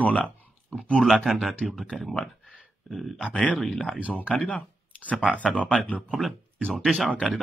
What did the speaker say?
Là pour la candidature de Karim Wade. APR, ils ont un candidat. C'est pas, ça doit pas être leur problème. Ils ont déjà un candidat.